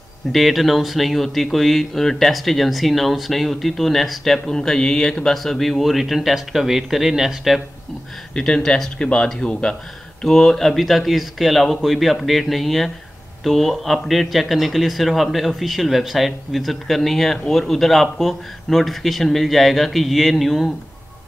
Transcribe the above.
Date announce नहीं होती, कोई test agency announce नहीं होती, तो नेक्स्ट स्टेप उनका यही है कि बस अभी वो रिटन टेस्ट का वेट करें, next step written test के बाद ही होगा। तो अभी तक इसके अलावा कोई भी अपडेट नहीं है। तो अपडेट चेक करने के लिए सिर्फ आपने official website visit करनी है और उधर आपको नोटिफिकेशन मिल जाएगा कि ये न्यू।